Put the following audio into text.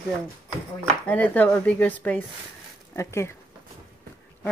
Oh, yeah. I need to have a bigger space. Okay.